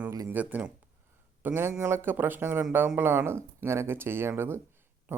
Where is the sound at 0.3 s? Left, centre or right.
Right.